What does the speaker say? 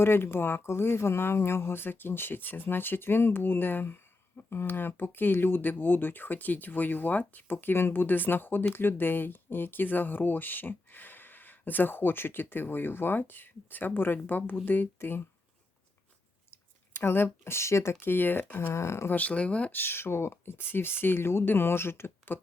Боротьба, коли вона в нього закінчиться? Значить, він буде, поки люди будуть хотіти воювати, поки він буде знаходити людей, які за гроші захочуть іти воювати, ця боротьба буде йти. Але ще таке є важливе, що ці всі люди можуть от.